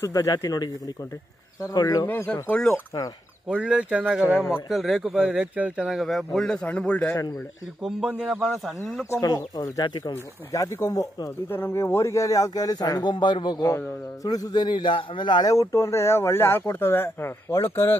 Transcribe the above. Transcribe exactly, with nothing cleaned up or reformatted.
ಸುದ್ದ ಜಾತಿ ನೋಡಿ ಮಡಿಕೊಂಡ್ರಿ. ಕೊಳ್ಳು ಸರ್ ಕೊಳ್ಳು ಕೊಳ್ಳು ಚೆನ್ನಾಗವೆ, ಮಕ್ಕಳು ರೇಕು ರೇಕ್ ಚೆನ್ನಾಗವೆ, ಬುಲ್ಡೆ ಸಣ್ಣ ಬುಲ್ಡೆ, ಸಣ್ಣ ಬುಲ್ಡೆ. ಇದು ಕೊಂಬಂದ್ ಏನಪ್ಪಾ ಅಂದ್ರೆ ಸಣ್ಣ ಕೊಂಬು, ಹೌದು, ಜಾತಿ ಕೊಂಬು, ಜಾತಿ ಕೊಂಬು. ಈ ತರ ನಮ್ಗೆ ಓರಿಗೆಯಲ್ಲಿ ಯಾವ ಕೈಯಲ್ಲಿ ಸಣ್ಣ ಕೊಂಬ ಇರ್ಬೇಕು, ಸುಳಿಸುದೇನು ಇಲ್ಲ. ಆಮೇಲೆ ಹಳೆ ಹುಟ್ಟು ಅಂದ್ರೆ ಒಳ್ಳೆ ಹಾಲು ಕೊಡ್ತವೆ, ಒಳ್ಳೆ ಕರ.